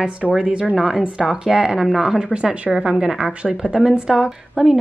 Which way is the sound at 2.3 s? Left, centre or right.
Centre.